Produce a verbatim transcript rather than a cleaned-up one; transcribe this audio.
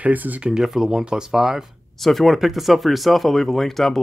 Cases you can get for the OnePlus five. So if you want to pick this up for yourself, I'll leave a link down below.